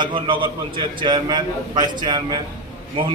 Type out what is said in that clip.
Nagar panchayat chairman, vice chairman, Mohan.